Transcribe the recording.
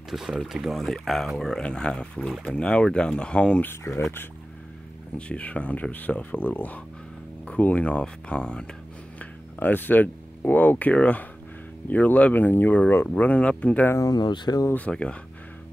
Decided to go on the hour and a half loop, and now we're down the home stretch, and she's found herself a little cooling off pond. I said, whoa, Kira, you're 11 and you were running up and down those hills like a